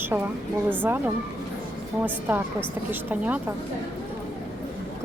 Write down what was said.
Були задом. Ось так, ось такі штанята.